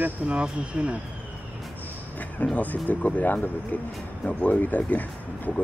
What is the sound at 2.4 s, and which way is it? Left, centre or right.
Speech, left.